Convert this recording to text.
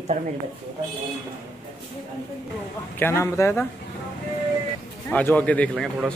क्या नाम बताया था? आज आगे देख लेंगे थोड़ा सा।